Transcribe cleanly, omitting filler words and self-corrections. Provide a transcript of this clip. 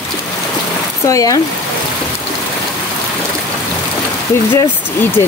So yeah, we've just eaten.